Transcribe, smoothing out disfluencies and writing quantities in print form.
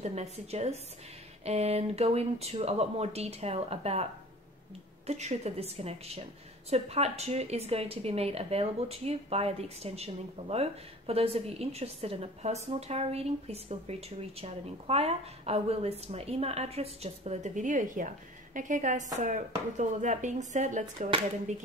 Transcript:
The messages and go into a lot more detail about the truth of this connection. So part two is going to be made available to you via the extension link below. For those of you interested in a personal tarot reading, please feel free to reach out and inquire. I will list my email address just below the video here. Okay guys, so with all of that being said, let's go ahead and begin.